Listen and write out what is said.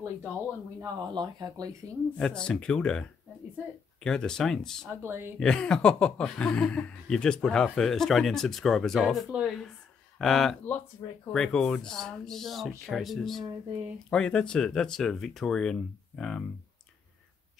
Ugly doll, and we know I like ugly things. That's St Kilda. Is it? Go the Saints. Ugly. Yeah. You've just put half the Australian subscribers off. Go the Blues. Lots of records. Records, There's an old shaving suitcases. mirror there. Oh yeah, that's a Victorian.